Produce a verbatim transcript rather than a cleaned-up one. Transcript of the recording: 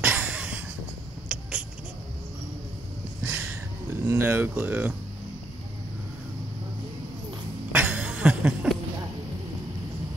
No clue.